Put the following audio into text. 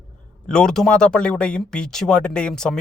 Lourdmatha പള്ളിയുടെയും Peechi വാർഡിന്റെയും.